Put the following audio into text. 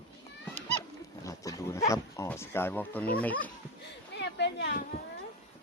เราจะดูนะครับอ๋อสกายวอล์กตรงนี้ไม่ แม่เป็นอย่าง